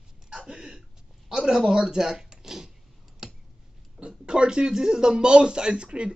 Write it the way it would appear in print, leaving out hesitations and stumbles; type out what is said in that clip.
I'm gonna have a heart attack. Cartoonz, this is the most I screamed.